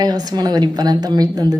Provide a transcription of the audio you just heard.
அட்டகாசமான வரி பாரு, தமிழ் தந்தது.